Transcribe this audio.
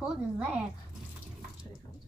Cool is that?